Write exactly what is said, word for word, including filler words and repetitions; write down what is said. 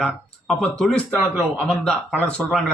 அப்போ தொழில் ஸ்தானத்தில் அமர்ந்தா பலர் சொல்கிறாங்களே.